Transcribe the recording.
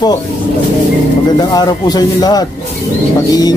Po. Magandang araw po sa inyo lahat. Pag-iingat.